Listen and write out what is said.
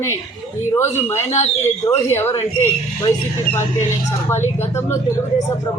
ఈరోజు మైనార్టీ ద్రోహి ఎవరంటే వైసీపీ పార్టీ అనేది చెప్పాలి. గతంలో తెలుగుదేశం ప్రభుత్వం.